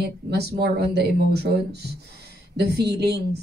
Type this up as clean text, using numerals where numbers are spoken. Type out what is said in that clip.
Mas more on the emotions, the feelings.